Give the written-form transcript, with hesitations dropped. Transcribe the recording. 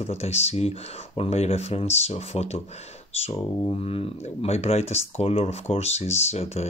That I see on my reference photo. So my brightest color, of course, is the